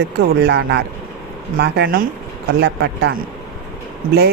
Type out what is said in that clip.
உள்ளானார். மகனும் கொல்லப்பட்டான்.